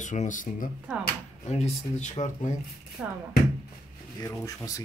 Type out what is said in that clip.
Sonrasında. Tamam. Öncesinde çıkartmayın. Tamam. Yer oluşması.